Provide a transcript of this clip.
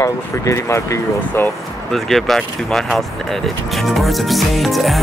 Carlos for getting my B-roll, so let's get back to my house and edit. And the words I be saying to